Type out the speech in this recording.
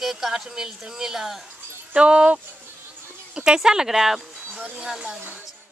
के काठ मिलते मिला। तो कैसा लग रहा है अब? बढ़िया लागे।